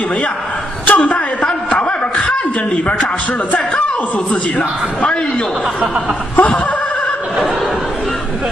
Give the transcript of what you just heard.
为呀，郑大爷打外边看见里边诈尸了，再告诉自己呢。哎呦！啊！